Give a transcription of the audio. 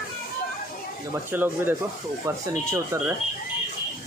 ये बच्चे लोग भी देखो ऊपर से नीचे उतर रहे।